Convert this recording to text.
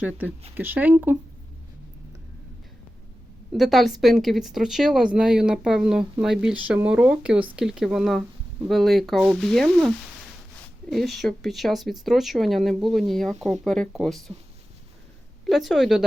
Шити кишеньку. Деталь спинки відстрочила, з нею, напевно, найбільше мороки, оскільки вона велика, об'ємна, і щоб під час відстрочування не було ніякого перекосу. Для цього й додаю.